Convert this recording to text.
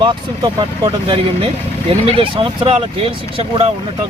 బాక్సులతో పట్టుకోవడం జరిగింది. 8 సంవత్సరాల జైలు శిక్ష కూడా ఉండటం.